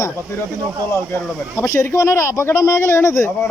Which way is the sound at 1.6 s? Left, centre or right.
Left.